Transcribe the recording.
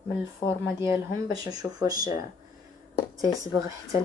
من الفورمة ديالهم باش نشوف واش تيصبغ حتى.